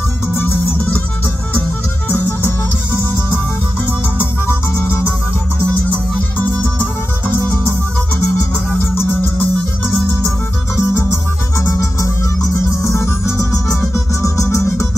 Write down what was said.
(no speech)